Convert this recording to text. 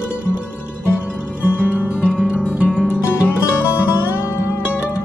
(no speech)